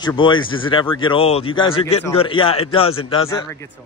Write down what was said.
Your boys, does it ever get old? You guys are getting good. Yeah, it doesn't, does it? Never gets old.